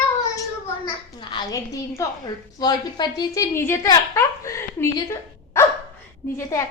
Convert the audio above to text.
বলবো না। আগের দিন তো অল্প অল্প পাঠিয়েছে, নিজে তো।